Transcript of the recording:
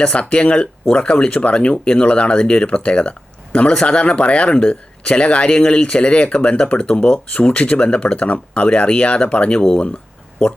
സത്യങ്ങൾ ഉറക്കെ വിളിച്ചു പറഞ്ഞു എന്നുള്ളതാണ് അതിന്റെ ഒരു പ്രത്യേകത. നമ്മൾ സാധാരണ പറയാറുണ്ട്, ചില കാര്യങ്ങളിൽ ചിലരെയൊക്കെ ബന്ധപ്പെടുത്തുമ്പോൾ സൂക്ഷിച്ച് ബന്ധപ്പെടുത്തണം, അവരറിയാതെ പറഞ്ഞു പോകുമെന്ന്.